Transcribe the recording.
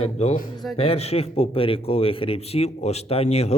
До перших поперекових хребців останніх.